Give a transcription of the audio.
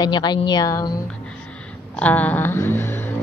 Kanya-kanyang.